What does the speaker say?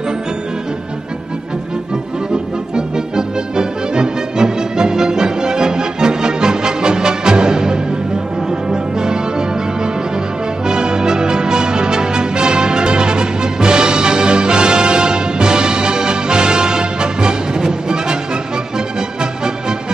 (no speech)